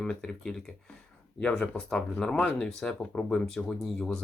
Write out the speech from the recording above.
Тільки. Я вже поставлю нормально і все, попробуємо сьогодні його.